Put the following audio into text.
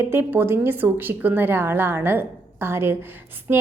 പൊതിഞ്ഞ് സൂക്ഷിക്കുന്ന ഒരാളാണ് ആര്?